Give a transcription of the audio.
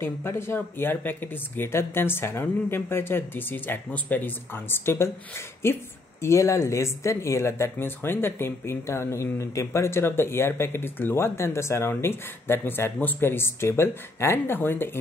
Temperature of air packet is greater than surrounding temperature, this is atmosphere is unstable. If ELR less than ALR, that means when the temperature of the air packet is lower than the surroundings, that means atmosphere is stable. And when the